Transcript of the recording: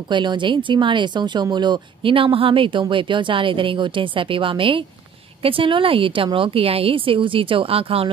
ကွယ်လွန်ခြင်းကြီးမားတဲ့ဆုံးရှုံးမှုလို့ညီနောင်မဟာမိတ်သုံးဖွဲ့ပြောကြားတဲ့သတင်းကိုတင်ဆက်ပေးပါမယ်။ကချင်လွတ်လပ်ရေးတပ်မတော် KIA စစ်ဦးစီးချုပ်အာခေါင်။